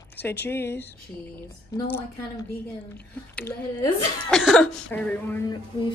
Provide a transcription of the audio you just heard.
Say cheese. Cheese. No, I can't. I'm vegan. Lettuce. Everyone, we